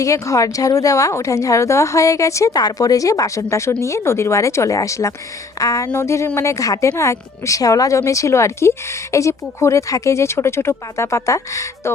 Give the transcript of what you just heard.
এদিকে ঘর ঝাড়ু দেওয়া, উঠান ঝাড়ু দেওয়া হয়ে গেছে। তারপরে যে বাসন টাসন নিয়ে নদীর বারে চলে আসলাম। আর নদীর মানে ঘাটে না শ্যাওলা জমেছিল আর কি, এই যে পুকুরে থাকে যে ছোট ছোট পাতা পাতা, তো।